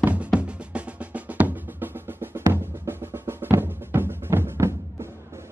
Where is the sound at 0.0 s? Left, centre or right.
Centre.